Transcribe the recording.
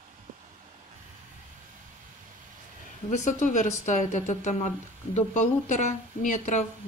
В высоту вырастает этот томат до 1,5 метров.